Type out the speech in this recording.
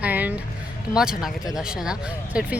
And ತುಂಬ ಚೆನ್ನಾಗಿತ್ತು ದರ್ಶನ. So it feel.